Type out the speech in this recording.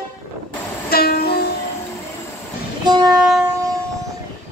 (no speech)